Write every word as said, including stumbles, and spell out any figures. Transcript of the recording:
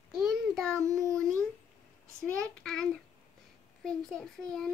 In the morning, Shrek and Princess Fiona.